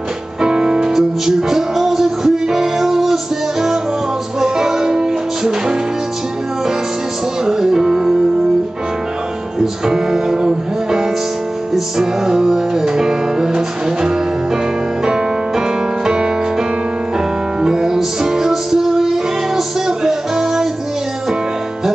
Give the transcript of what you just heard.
Don't you know the queen was devil's boy? So rich is His queen of hearts is away of his name. Now seems to be still fighting.